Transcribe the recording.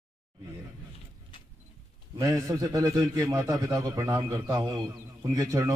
मैं सबसे पहले तो इनके माता पिता को प्रणाम करता हूँ, उनके चरणों।